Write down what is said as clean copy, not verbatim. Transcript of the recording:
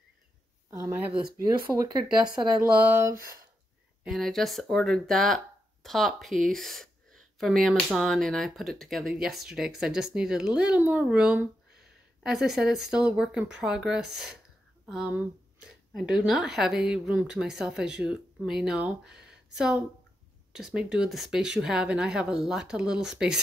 I have this beautiful wicker desk that I love, and I just ordered that top piece from Amazon, and I put it together yesterday because I just needed a little more room. As I said, it's still a work in progress. I do not have a room to myself, as you may know, so just make do with the space you have, and I have a lot of little space.